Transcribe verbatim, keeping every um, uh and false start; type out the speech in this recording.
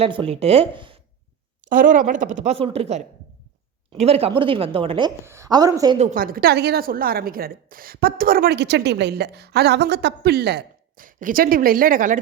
சொல்லிட்டு அரோரா மேடம் தப்பு தப்பாக சொல்லிட்டு இருக்காரு. இவர் கமருதீன் வந்த உடனே அவரும் சேர்ந்து உட்காந்துக்கிட்டு அதையே தான் சொல்ல ஆரம்பிக்கிறாரு. பத்து வாரமான கிச்சன் டீமில் இல்லை, அது அவங்க தப்பு இல்லை, கிச்சன் டீமில் இல்லை, எனக்கு ஆல்ரெடி.